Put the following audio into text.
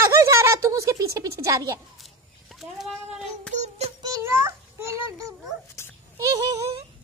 पागल जा रहा है, तुम उसके पीछे पीछे जा रही है। दूध P low, P low दूध। ए हे।